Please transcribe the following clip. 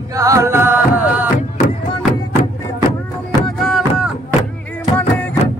കാള.